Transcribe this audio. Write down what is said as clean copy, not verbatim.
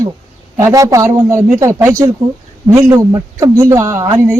దాదాపు 600 మీటర్ల పైచిలకు నీళ్లు మొత్తం నీళ్లు ఆరినాయి.